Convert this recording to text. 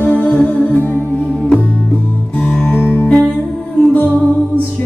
And.